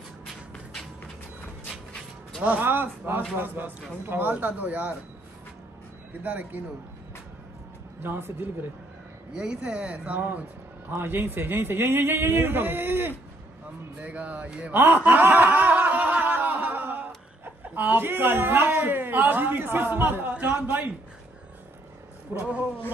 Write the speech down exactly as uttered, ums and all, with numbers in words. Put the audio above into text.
बस बस बस बस बस। हमको माल्टा दो यार। किधर है किनू? जहाँ से दिल करे। यही से है सब हाँ कुछ। हाँ यहीं से यहीं से यहीं यहीं यहीं यहीं उठा लो। हम लेगा ये। आपका लक, आपकी किस्मत चांद भाई। पूरा।